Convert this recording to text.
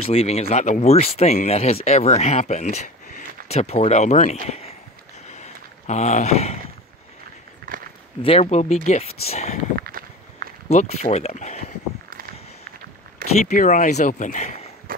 Leaving is not the worst thing that has ever happened to Port Alberni. There will be gifts. Look for them. Keep your eyes open.